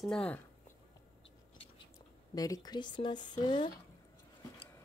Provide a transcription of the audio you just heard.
순아, Merry Christmas.